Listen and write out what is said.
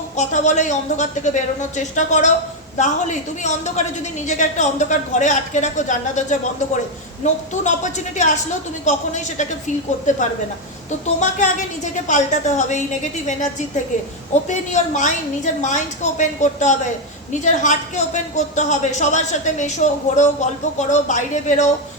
কথা বলো, এই অন্ধকার থেকে বেরোনোর চেষ্টা করো। তাহলেই তুমি অন্ধকারে যদি নিজেকে একটা অন্ধকার ঘরে আটকে রাখো, জানলা দরজা বন্ধ করে, নতুন অপরচুনিটি আসলেও তুমি কখনোই সেটাকে ফিল করতে পারবে না। তো তোমাকে আগে নিজেকে পাল্টাতে হবে এই নেগেটিভ এনার্জি থেকে। Open your mind, নিজের মাইন্ডকে ওপেন করতে হবে, নিজের হার্টকে ওপেন করতে হবে। সবার সাথে মেশো, ঘোরো, গল্প করো, বাইরে বেরো।